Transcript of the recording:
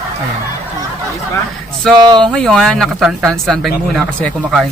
Ayan. So, ngayon, naka-standby muna kasi kumakain.